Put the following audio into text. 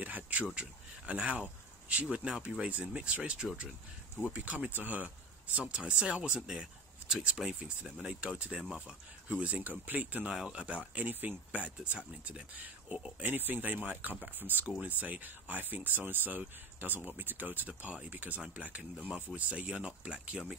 Had had children, and how she would now be raising mixed race children who would be coming to her sometimes, say I wasn't there to explain things to them, and they'd go to their mother, who was in complete denial about anything bad that's happening to them, or anything they might come back from school and say, I think so-and-so doesn't want me to go to the party because I'm black, and the mother would say, you're not black, you're mixed.